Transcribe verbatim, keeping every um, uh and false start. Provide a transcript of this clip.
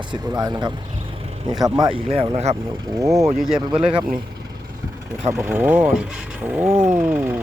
สิทธิ์ออนไลน์นะครับ นี่ครับมาอีกแล้วนะครับนี่โอ้โหเยอะแยะไปหมดเลยครับนี่ นี่ครับโอ้โห โอ้โห